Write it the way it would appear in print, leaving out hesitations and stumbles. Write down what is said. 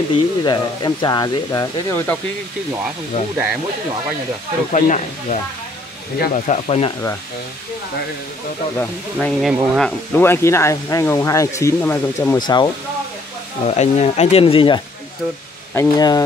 Tí thì để em trà dễ đấy. Thế thì tao ký chữ nhỏ xong chú để mỗi chữ nhỏ quanh là được. Khoanh lại, vâng. Bảo sợ khoanh lại và. Vâng, nay ngày mùng 2, đúng rồi anh ký lại, ngày mùng 2 9 năm 2016. Anh tên là gì nhỉ? Sơn. Anh.